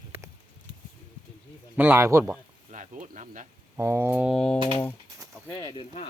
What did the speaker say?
มันหลายโพดบ่ หลายโพดน้ำนะ อ๋อ เอาแค่เดือน 5